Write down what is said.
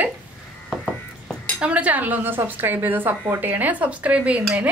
നമ്മുടെ ചാനലൊന്ന് സബ്സ്ക്രൈബ് ചെയ്ത് സപ്പോർട്ട് ചെയ്യണേ. സബ്സ്ക്രൈബ് ചെയ്യുന്നതിന്